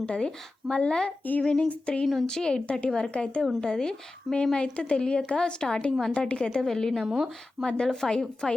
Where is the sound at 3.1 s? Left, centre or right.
Left.